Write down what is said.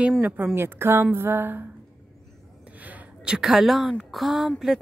Nëpërmjet këmbëve, që kalon komplet.